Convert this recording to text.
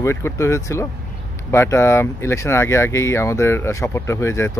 Wait করতে হয়েছিল, but ইলেকশনের আগে আগেই আমাদের শপথটা হয়ে যায়। তো।